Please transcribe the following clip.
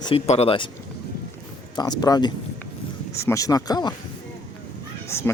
Sweet Paradise. Там справді смачна кава.